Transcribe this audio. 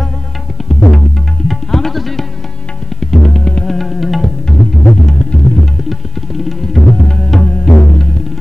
ہاں وی تسیں۔